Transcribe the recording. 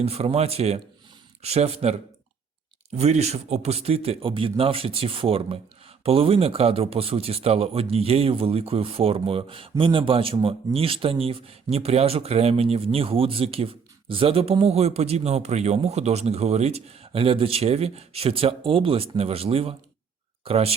Інформації Шефнер вирішив опустити, об'єднавши ці форми. Половина кадру, по суті, стала однією великою формою. Ми не бачимо ні штанів, ні пряжок ременів, ні гудзиків. За допомогою подібного прийому художник говорить глядачеві, що ця область неважлива. Краще.